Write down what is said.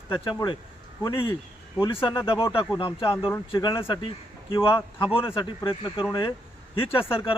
त्याच्यामुळे कोणीही पोलिसांना दबाव टाकून आमचं आंदोलन चिघळण्यासाठी किंवा थांबवण्यासाठी प्रयत्न करू नये, हीच या सरकार.